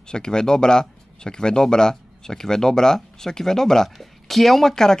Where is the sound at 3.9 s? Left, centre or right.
Centre.